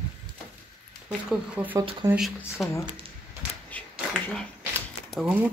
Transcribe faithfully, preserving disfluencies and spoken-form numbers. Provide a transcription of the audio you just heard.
Това тук каква е тук нещо като стая. Ще покажа. Аго.